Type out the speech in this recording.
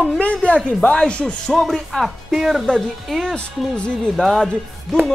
Comentem aqui embaixo sobre a perda de exclusividade do